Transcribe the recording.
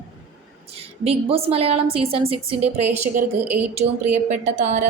Big boss Malayalam season 6-ന്റെ പ്രേക്ഷകർക്ക് ഏറ്റവും പ്രിയപ്പെട്ട താരം.